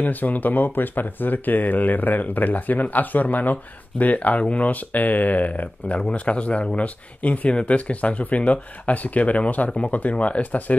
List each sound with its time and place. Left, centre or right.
0.0 s speech: left